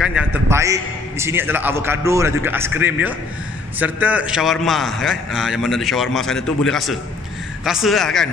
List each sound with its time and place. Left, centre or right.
0.0 s a man's voice: centre